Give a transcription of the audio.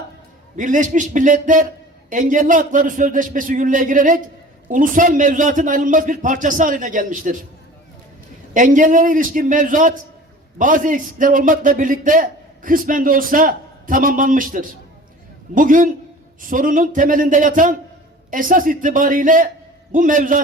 Birleşmiş Milletler Engelli Hakları Sözleşmesi yürürlüğe girerek ulusal mevzuatın ayrılmaz bir parçası haline gelmiştir. Engellilere ilişkin mevzuat bazı eksikler olmakla birlikte kısmen de olsa tamamlanmıştır. Bugün sorunun temelinde yatan esas itibariyle bu mevzuat.